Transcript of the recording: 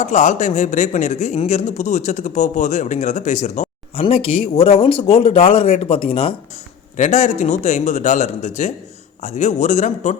All time high break பண்ணியிருக்கு, இங்கேருந்து புது உச்சத்துக்கு போக போகுது அப்படிங்கிறத பேசியிருந்தோம். அன்னைக்கு ஒரு ounce gold dollar rate பார்த்தீங்கன்னா $2150 இருந்துச்சு. அதுவே ஒரு கிராம்.